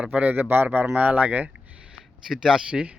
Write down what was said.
তারপরে যে বারবার মায়া লাগে, ছুটে আসছি।